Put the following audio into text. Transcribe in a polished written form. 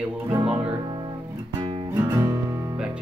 A little bit longer. Back to